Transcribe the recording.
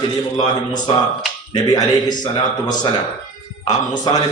കലീമുല്ലാഹി മൂസ നബി അലൈഹി സ്വലാത്തു വസ്സലാം. ആ മൂസാ നബി.